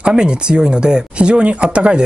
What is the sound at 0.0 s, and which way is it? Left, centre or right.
Speech, centre.